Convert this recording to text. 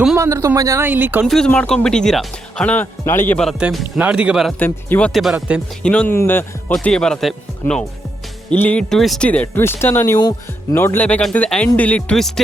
ತುಂಬ ಅಂದರೆ ತುಂಬ ಜನ ಇಲ್ಲಿ ಕನ್ಫ್ಯೂಸ್ ಮಾಡ್ಕೊಂಡ್ಬಿಟ್ಟಿದ್ದೀರಾ. ಹಣ ನಾಳೆಗೆ ಬರುತ್ತೆ, ನಾಡ್ದಿಗೆ ಬರುತ್ತೆ, ಇವತ್ತೇ ಬರುತ್ತೆ, ಇನ್ನೊಂದು ಹೊತ್ತಿಗೆ ಬರುತ್ತೆ. ನೋ, ಇಲ್ಲಿ ಟ್ವಿಸ್ಟ್ ಇದೆ. ಟ್ವಿಸ್ಟನ್ನು ನೀವು ನೋಡಲೇಬೇಕಾಗ್ತದೆ. ಆ್ಯಂಡ್ ಇಲ್ಲಿ ಟ್ವಿಸ್ಟ್.